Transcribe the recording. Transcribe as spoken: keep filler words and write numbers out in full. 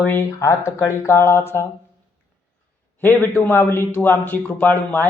हात कळी काळाचा. हे विठू माऊली, तू आमची कृपाळू माय.